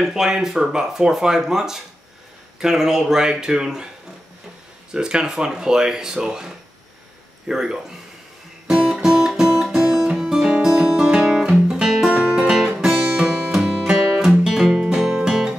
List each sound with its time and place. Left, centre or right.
0.0 s speech: centre
4.9 s speech: centre
8.6 s music: centre
9.7 s guitar: centre
12.1 s music: centre
12.4 s music: centre